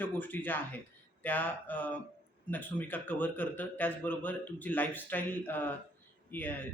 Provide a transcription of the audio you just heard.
गोष्टी ज्या आहेत त्या nux vomica cover करतं. त्याचबरोबर तुमची लाईफस्टाईल.